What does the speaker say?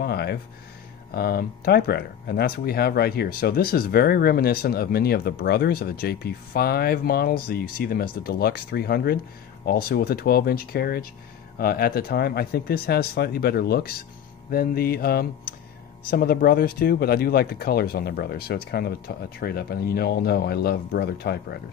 Typewriter, and that's what we have right here. So this is very reminiscent of many of the Brothers of the JP5 models. You see them as the Deluxe 300, also with a 12-inch carriage. At the time, I think this has slightly better looks than the some of the Brothers do, but I do like the colors on the Brothers, so it's kind of a trade-up. And you all know I love Brother typewriters.